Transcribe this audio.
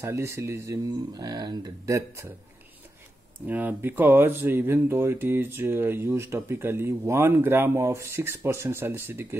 Salicylism and death. Because even though it is used topically, 1 gram of 6% salicylic